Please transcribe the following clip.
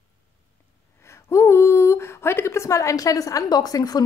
Heute gibt es mal ein kleines Unboxing von